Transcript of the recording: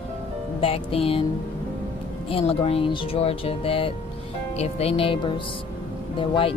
Back then in LaGrange, Georgia, that if they neighbors, their white